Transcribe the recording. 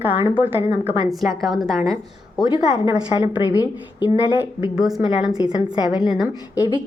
കാണുമ്പോൾ തന്നെ നമുക്ക് മനസ്സിലാക്കാവുന്നതാണ്. ഒരു കാരണവശാലും പ്രവീൺ ഇന്നലെ big boss Malayalam season 7-ൽ നിന്നും എവിക്റ്റ്.